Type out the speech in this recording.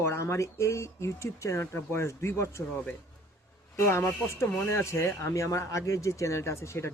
আমার এই ইউটিউব চ্যানেলটার বয়স 2 বছর হবে। তো আমার স্পষ্ট মনে আছে, আমি আমার আগের যে চ্যানেলটা আছে সেটা